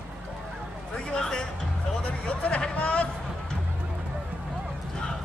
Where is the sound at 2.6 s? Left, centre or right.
Left.